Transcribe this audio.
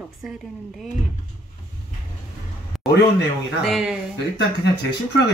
없어야 되는데. 어려운 내용이라 네. 일단 그냥 제가 심플하게.